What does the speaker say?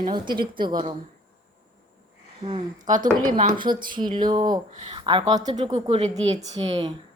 অতিরিক্ত গরম। কতগুলি মাংস ছিল আর কতটুকু করে দিয়েছে।